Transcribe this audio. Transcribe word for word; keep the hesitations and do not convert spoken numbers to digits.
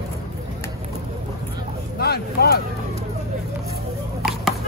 Nine, five.